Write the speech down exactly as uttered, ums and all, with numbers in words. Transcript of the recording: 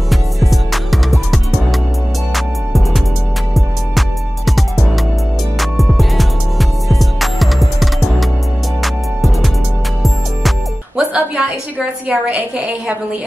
What's up, y'all? It's your girl Tiara, aka Heavenly,